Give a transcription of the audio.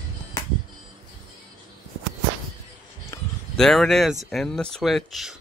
There it is, in the switch.